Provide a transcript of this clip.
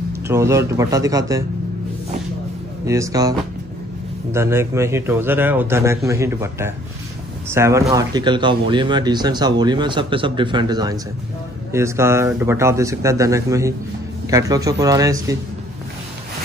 Trouser और दुपट्टा दिखाते हैं। ये इसका धनक में ही ट्राउज़र है और धनक में ही दुपट्टा है। 7 आर्टिकल का वॉल्यूम है, डिसेंट सा वॉल्यूम है, सब के सब डिफरेंट डिज़ाइन है। ये इसका दुपट्टा आप देख सकते हैं धनक में ही। कैटलॉग शो करा रहे हैं इसकी।